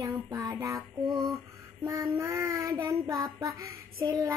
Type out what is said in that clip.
Padaku, mama dan papa. Sila.